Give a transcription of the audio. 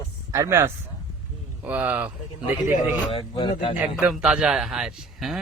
আর মাছ। Wow, দেখি দেখি দেখি, একদম তাজা হাড়। হ্যাঁ।